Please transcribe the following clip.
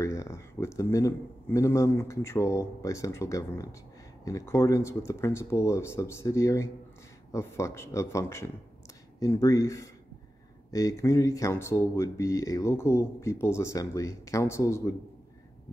With the minimum control by central government, in accordance with the principle of subsidiarity of function. In brief, a community council would be a local people's assembly. Councils would